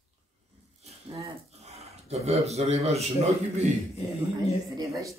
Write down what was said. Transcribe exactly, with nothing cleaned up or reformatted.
Tabii zırhı şuna gibi. Zırhı.